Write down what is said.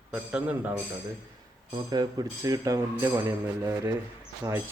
പെട്ടെന്ന് ഉണ്ടാവും കേട്ടോ. അത് നമുക്ക് പിടിച്ച് കിട്ടാൻ വലിയ പണിയൊന്നുമില്ല. ഒരു ആഴ്ച.